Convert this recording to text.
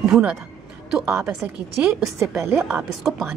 भुना था। तो आप ऐसा कीजिए, उससे पहले आप इसको पानी।